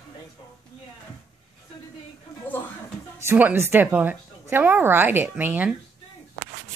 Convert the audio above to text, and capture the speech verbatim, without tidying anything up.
Thanks, Mom. Yeah. So did they come back? Hold on. Just wanting to step on it. See, I want to ride it, man.